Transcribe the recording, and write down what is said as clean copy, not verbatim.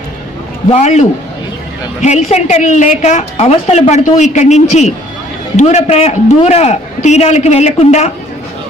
వాళ్ళు హెల్త్ సెంటర్లు లేక అవస్థలు పడుతూ ఇక్కడి నుంచి దూర తీరాలకి వెళ్లకుండా.